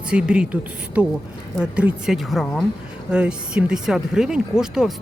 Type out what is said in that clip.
Цей брі тут 130 грам, 70 гривень коштував.